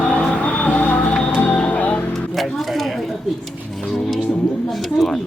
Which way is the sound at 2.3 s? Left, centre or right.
Centre.